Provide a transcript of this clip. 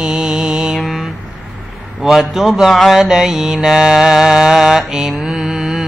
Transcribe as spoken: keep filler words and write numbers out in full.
وتب علينا. إن.